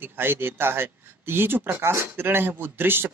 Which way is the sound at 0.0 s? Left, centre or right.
Right.